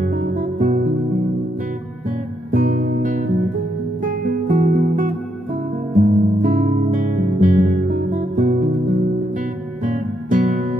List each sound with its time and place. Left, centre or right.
0.6 s music: right
2.5 s music: right
9.8 s music: right